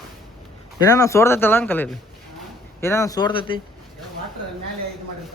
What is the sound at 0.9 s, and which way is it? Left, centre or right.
Speech, centre.